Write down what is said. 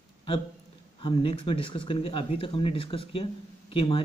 अब हम नेक्स्ट में डिस्कस करेंगे। अभी तक हमने डिस्कस किया कि हमारी।